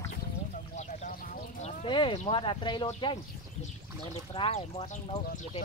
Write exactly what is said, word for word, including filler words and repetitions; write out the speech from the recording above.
អត់ទេ មាត់អាត្រីលោតចេញនៅលើប្រាឯមាត់ហ្នឹងនៅទេ។